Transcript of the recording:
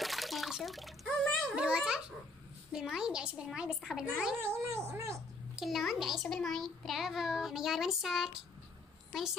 يعيشوا بال water، بالماي، بيعيشوا بالماي، بيسبحوا بالماي. كلهم بيعيشوا بالماي. برافو. ميار، وين ال shark؟ وين ال shark؟